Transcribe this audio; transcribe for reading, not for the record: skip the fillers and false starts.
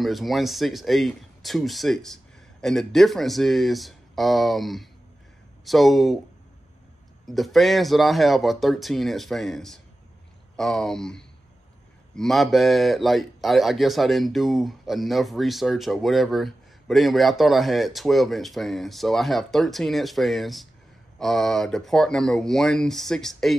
Is 16826. And the difference is, so the fans that I have are 13-inch fans. My bad. Like, I guess I didn't do enough research or whatever. But anyway, I thought I had 12-inch fans. So I have 13-inch fans. The part number 168.